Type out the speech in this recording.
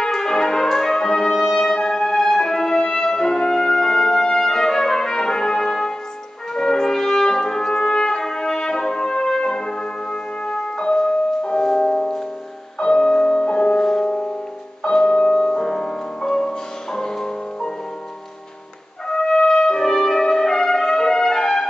(no speech)